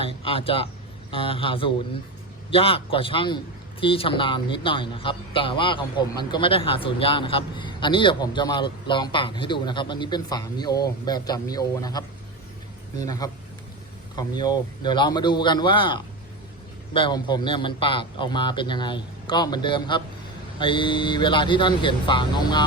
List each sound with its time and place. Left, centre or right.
0.0 s a man's voice: centre